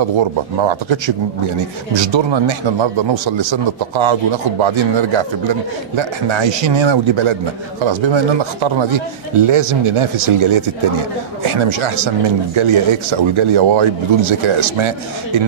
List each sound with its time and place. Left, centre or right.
0.6 s a man's voice: right
9.3 s speech: right